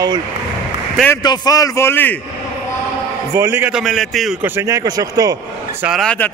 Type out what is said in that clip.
Πέμπτο φάουλ, βολή. Βολή για το Μελετίου, 29-28. 40.